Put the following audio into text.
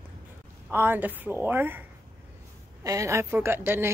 On the floor. And I forgot the name.